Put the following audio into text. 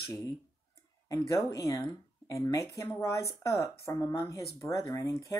She, and go in and make him arise up from among his brethren and carry.